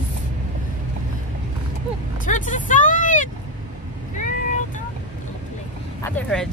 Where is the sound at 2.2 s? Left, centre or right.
Left.